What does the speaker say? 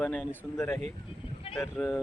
आणि सुंदर आहे. तर.